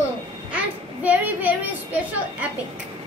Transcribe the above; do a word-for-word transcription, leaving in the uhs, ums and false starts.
And very very special epic.